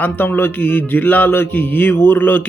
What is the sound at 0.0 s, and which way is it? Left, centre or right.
Speech, left.